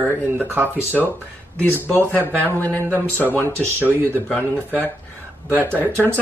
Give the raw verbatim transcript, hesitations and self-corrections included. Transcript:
In the coffee soap. These both have vanillin in them, so I wanted to show you the browning effect. But it turns